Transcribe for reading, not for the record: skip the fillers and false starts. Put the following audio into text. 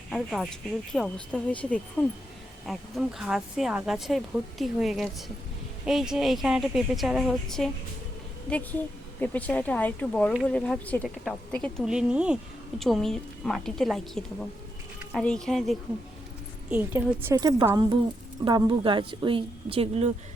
আর গাছগুলোর কি অবস্থা হয়েছে দেখুন, একদম ঘাসে আগাছায় ভর্তি হয়ে গেছে। এই যে এইখানে একটা পেঁপে চারা হচ্ছে, দেখি পেঁপে চারাটা আর একটু বড় হলে ভাবছি এটা একটা টব থেকে তুলে নিয়ে জমির মাটিতে লাগিয়ে দেবো। আর এইখানে দেখুন, এইটা হচ্ছে একটা বাম্বু গাছ, ওই যেগুলো।